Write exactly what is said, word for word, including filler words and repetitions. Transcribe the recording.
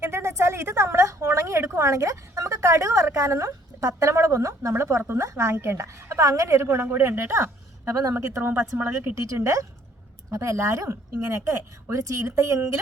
എന്തെന്ന് വെച്ചാൽ ഇത് നമ്മൾ ഉണങ്ങിയെടുക്കുവാണെങ്കിൽ നമുക്ക് കടുക് വറുക്കാനൊന്നും പത്തലമുളകൊന്നും നമ്മൾ പുറത്തുനിന്ന് വാങ്ങിക്കേണ്ട. അപ്പോൾ അങ്ങനെ ഒരു ഗുണം കൂടി ഉണ്ട് കേട്ടോ. അപ്പോൾ നമുക്ക് ഇത്രയും പച്ചമുളക് കിട്ടിയിട്ടുണ്ട്. അപ്പോൾ എല്ലാവരും ഇങ്ങനെയൊക്കെ ഒരു ചീരത്തൈയെങ്കിലും.